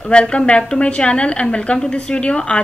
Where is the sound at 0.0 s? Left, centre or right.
Left.